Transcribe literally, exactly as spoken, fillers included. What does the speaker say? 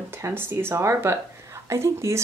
Intense these are, but I think these